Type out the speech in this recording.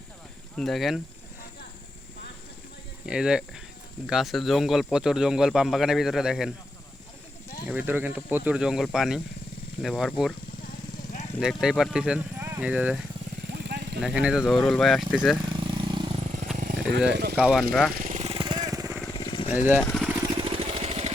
দেখেন এই যে গাছের জঙ্গল, প্রচুর জঙ্গল পাম বাগানের ভিতরে। দেখেন এর ভিতরে কিন্তু প্রচুর জঙ্গল, পানি ভরপুর, দেখতেই পারতেছেন। এই যে দেখেন, এই যে জহুরুল ভাই আসতেছে, এই যে কাওয়ানরা, এই যে।